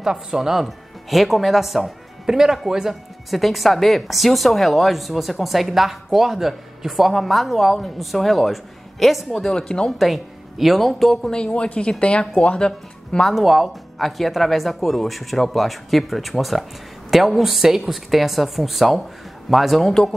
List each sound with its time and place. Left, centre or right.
0.0 s speech: centre
9.5 s speech: centre
9.9 s speech: centre
11.2 s speech: centre
13.3 s speech: centre